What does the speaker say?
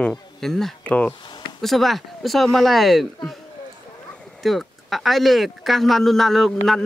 Henna? हो। उसो भए मलाई त्यो अहिले काठमाडौँ